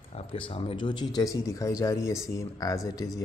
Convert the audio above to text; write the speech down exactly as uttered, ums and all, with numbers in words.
आपके सामने जो चीज़ जैसी दिखाई जा रही है same as it is.